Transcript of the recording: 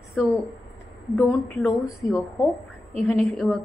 So don't lose your hope, even if you are